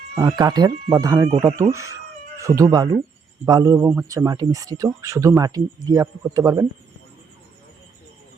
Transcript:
কাঠের বা ধানের গোটা তুষ, শুধু বালু, বালু এবং হচ্ছে মাটি মিশ্রিত, শুধু মাটি দিয়ে আপনি করতে পারবেন।